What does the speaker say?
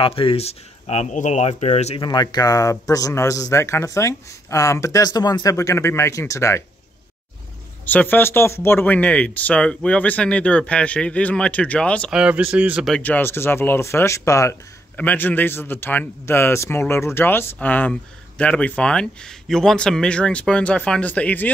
Guppies, all the live bearers, even like bristlenoses, that kind of thing. But that's the ones that we're going to be making today. So first off, what do we need? So we obviously need the Repashy. These are my two jars. I obviously use the big jars because I have a lot of fish, but imagine these are the small little jars. That'll be fine. You'll want some measuring spoons, I find is the easiest.